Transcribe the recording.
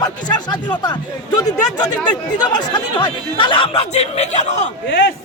কিসের স্বাধীনতা? যদি দেশ যদি দ্বিতীয়বার স্বাধীন হয়, তাহলে আমরা জিম্মি কেন?